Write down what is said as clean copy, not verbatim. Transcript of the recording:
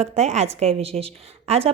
बघताय आज काय विशेष. आज.